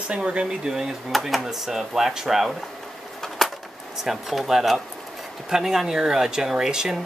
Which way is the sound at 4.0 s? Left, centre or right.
Centre.